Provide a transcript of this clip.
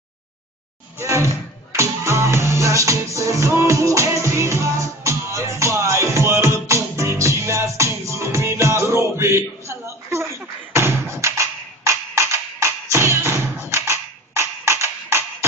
Vai, fără dubii, cine a stins lumina Ruby? Hello.